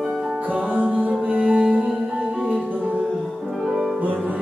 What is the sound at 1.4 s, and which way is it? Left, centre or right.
Music, right.